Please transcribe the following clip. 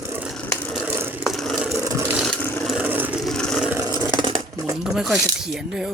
หมุนก็ไม่ค่อยเสถียรด้วย